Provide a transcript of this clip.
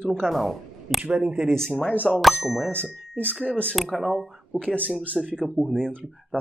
No canal e tiver interesse em mais aulas como essa, inscreva-se no canal, porque assim você fica por dentro.